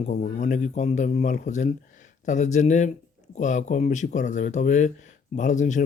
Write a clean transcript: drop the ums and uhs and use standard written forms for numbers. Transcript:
কম হবে। অনেকেই কম দামি মাল খোঁজেন, তাদের জন্যে কম বেশি করা যাবে, তবে ভালো জিনিসের।